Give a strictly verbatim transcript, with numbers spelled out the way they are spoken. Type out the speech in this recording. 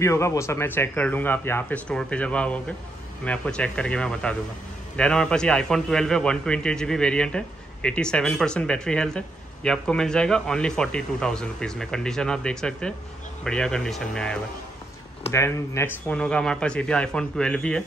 भी होगा वो सब मैं चेक कर लूँगा। आप यहाँ पे स्टोर पे जब आओगे मैं आपको चेक करके मैं बता दूंगा। Then हमारे पास ये आईफोन ट्वेल्व है, one twenty eight G B variant है, eighty seven percent battery health है। ये आपको मिल जाएगा only forty two thousand rupees में। कंडीशन आप देख सकते हैं, बढ़िया कंडीशन में आया हुआ है। Then next phone होगा हमारे पास, ये भी आईफोन ट्वेल्व ही है।